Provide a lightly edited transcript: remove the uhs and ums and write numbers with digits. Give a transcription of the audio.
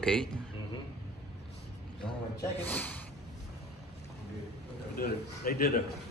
Okay. Mm-hmm. Don't want to check it. They did a.